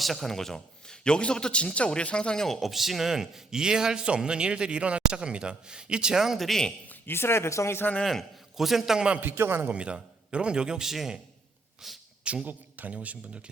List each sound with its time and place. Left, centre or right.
0.0 s a man's voice: centre
6.5 s a man's voice: centre
7.1 s speech: left
8.5 s a man's voice: centre
9.0 s speech: right
9.2 s a man's voice: right
9.7 s a man's voice: right
12.2 s speech: right
12.5 s speech: right